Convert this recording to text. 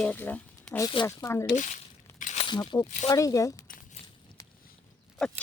એટલે high class પાંદડીમાં પૂક પડી જાય.